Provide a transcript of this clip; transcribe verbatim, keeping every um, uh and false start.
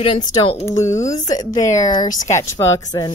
Students don't lose their sketchbooks and